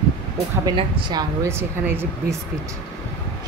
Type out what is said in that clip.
ও খাবে না চা, রয়েছে এখানে এই যে বিস্কিট।